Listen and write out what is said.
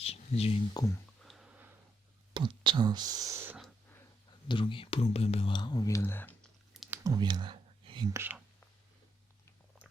Dźwięku podczas drugiej próby była o wiele, o wiele większa.